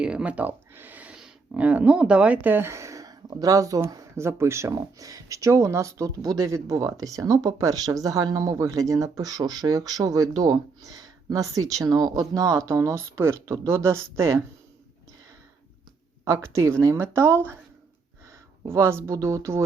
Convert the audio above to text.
Метал. Ну, давайте одразу запишемо, що у нас тут буде відбуватися. Ну, по-перше, в загальному вигляді напишу, що якщо ви до насиченого одноатомного спирту додасте активний метал, у вас буде утворюватися.